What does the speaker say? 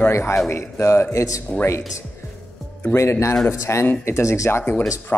Very highly. It's great. Rated 9 out of 10, it does exactly what it's promised.